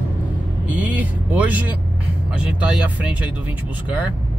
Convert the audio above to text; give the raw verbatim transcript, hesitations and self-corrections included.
E hoje a gente tá aí à frente aí do Vim Te Buscar.